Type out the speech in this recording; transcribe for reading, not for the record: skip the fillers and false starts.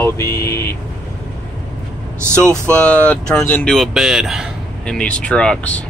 The sofa turns into a bed in these trucks.